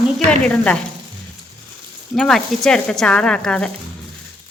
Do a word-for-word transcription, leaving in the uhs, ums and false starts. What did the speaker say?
ഭംഗിക്ക് വേണ്ടി ഇടണ്ടേ? ഞാൻ വറ്റിച്ചെടുത്ത, ചാറാക്കാതെ.